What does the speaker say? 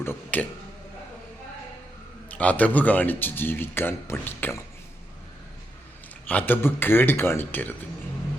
അദബ് കാണിച്ച് ജീവിക്കാൻ പഠിക്കണം. അദബ് കേട് കാണിക്കരുത്.